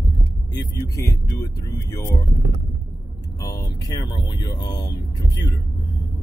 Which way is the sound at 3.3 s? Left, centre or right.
Centre.